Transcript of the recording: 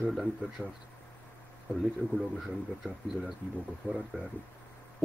Landwirtschaft oder nicht ökologische Landwirtschaft, wie soll das wie wo gefördert werden?